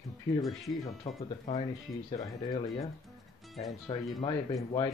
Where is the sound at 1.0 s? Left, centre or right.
Left.